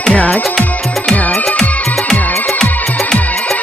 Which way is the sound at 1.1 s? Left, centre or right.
Left.